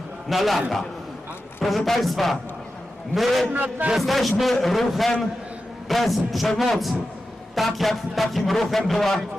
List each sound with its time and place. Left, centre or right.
0.3 s speech: centre
1.6 s speech: centre
3.5 s a man's voice: right
3.9 s speech: centre